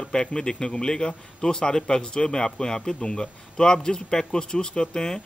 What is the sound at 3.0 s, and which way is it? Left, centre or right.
Speech, left.